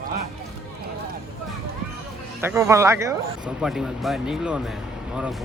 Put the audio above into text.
ટકો પણ લાગે હો. ચોપાટીમાં બહાર નીકળો ને મારો.